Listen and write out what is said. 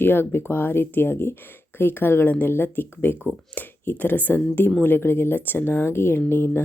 ಆಗಬೇಕು ಆ ರೀತಿಯಾಗಿ ಕೈ ಕಾಲುಗಳನ್ನೆಲ್ಲ ತಿಕ್ಕಬೇಕು. ಈ ಥರ ಸಂಧಿ ಮೂಲೆಗಳಿಗೆಲ್ಲ ಚೆನ್ನಾಗಿ ಎಣ್ಣೆಯನ್ನು.